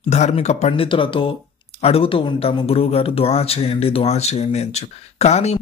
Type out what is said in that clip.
ధార్మిక పండితులతో అడుగుతూ ఉంటాము, గురువు గారు దుఆ చేయండి, దుఆ చేయండి అని చెప్పి. కానీ